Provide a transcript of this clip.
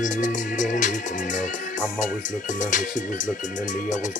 You need, you don't need to know. I'm always looking at her, she was looking at me. I was.